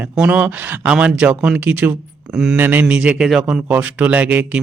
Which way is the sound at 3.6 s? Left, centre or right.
Right.